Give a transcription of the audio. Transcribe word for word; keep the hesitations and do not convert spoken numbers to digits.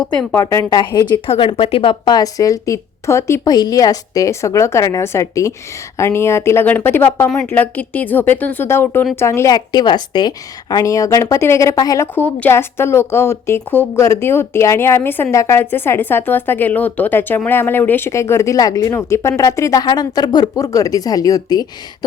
खूप इम्पॉर्टंट आहे. जिथं गणपती बाप्पा असेल तिथं ती पहिली असते सगळं करण्यासाठी. आणि अ, तिला गणपती बाप्पा म्हटलं की ती झोपेतून सुद्धा उठून चांगली ॲक्टिव्ह असते. आणि अ, गणपती वगैरे पाहायला खूप जास्त लोकं होती, खूप गर्दी होती. आणि आम्ही संध्याकाळचे साडेसात वाजता गेलो होतो, त्याच्यामुळे आम्हाला एवढी अशी काही गर्दी लागली नव्हती. पण रात्री दहा नंतर भरपूर गर्दी झाली होती.